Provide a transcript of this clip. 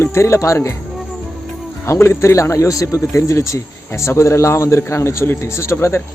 தெரியல பாருங்க, அவங்களுக்கு தெரியல. ஆனா யோசேப்புக்கு தெரிஞ்சிடுச்சு, என் சகோதரர் எல்லாம் வந்திருக்கிறாங்கன்னு சொல்லிட்டு. Sister brother.